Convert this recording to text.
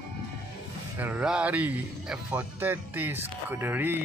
Ferrari F430 Scuderia.